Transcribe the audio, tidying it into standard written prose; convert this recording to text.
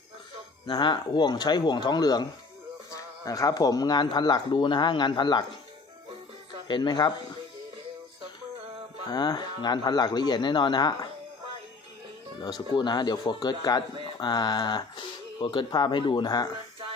นะฮะห่วงใช้ห่วงทองเหลือง นะครับผมงานพันหลักดูนะฮะงานพันหลัก เห็นไหมครับ งานพันหลักละเอียดแน่นอนนะฮะ เดี๋ยวสักครู่นะฮะเดี๋ยวโฟกัสการ์ด โฟกัสภาพให้ดูนะฮะ